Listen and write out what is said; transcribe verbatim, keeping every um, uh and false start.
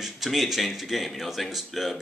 To me, it changed the game. You know, things uh,